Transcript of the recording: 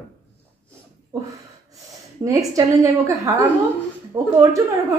Next challenge আমি ওকে হারাবো, ওকে ওর জন্য এরকম।